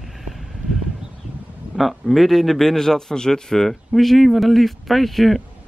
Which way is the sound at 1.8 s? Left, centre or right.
Centre.